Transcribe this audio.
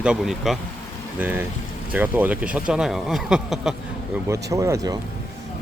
보니까 네, 제가 또 어저께 쉬었잖아요. 뭐 채워야죠.